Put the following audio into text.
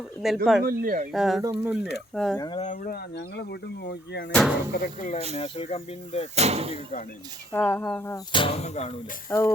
നെൽപ്പാടം. ഇതൊന്നുമില്ല, ഇവിടെ ഒന്നുമില്ല. ഞങ്ങളവിടെ ഞങ്ങളെ വീട്ടിൽ നിന്ന് നോക്കിയാണ് ഇത്രക്കുള്ള നാഷണൽ കമ്പനീന്റെ കമ്പനിയൊക്കെ കാണുന്നത്. ആ ആ ആ അതൊന്നും കാണൂല. ഓ.